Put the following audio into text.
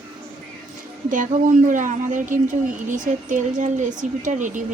দেখো বন্ধুরা, আমাদের কিন্তু ইলিশের তেল ঝাল রেসিপিটা রেডি হয়ে।